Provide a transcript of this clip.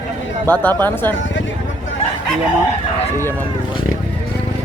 Bata pa ano, sir? Siya, ma'am. Siya, ma'am, buwan.